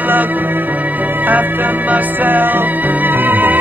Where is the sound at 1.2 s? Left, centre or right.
Right.